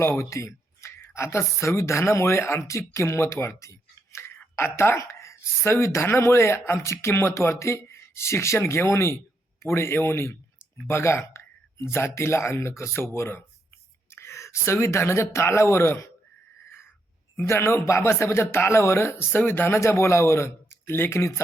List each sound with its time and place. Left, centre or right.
0.2 s speech: left
17.3 s a man's voice: left
17.8 s speech: left